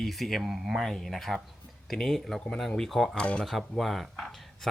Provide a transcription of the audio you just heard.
ECM ไหม้นะครับ ทีนี้เราก็มานั่งวิเคราะห์เอานะครับว่า